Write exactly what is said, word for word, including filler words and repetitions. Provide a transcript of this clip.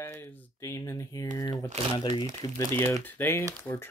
Guys, Damon here with another YouTube video today for